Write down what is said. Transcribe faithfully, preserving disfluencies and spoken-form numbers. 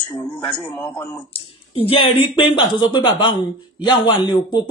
Ìgbà tí mi mọ ọkọ ni mo. Ǹjẹ́ ẹ rí i pé ńgbà tó sọ pé bàbá òun, ìyá òun wà nílé opó?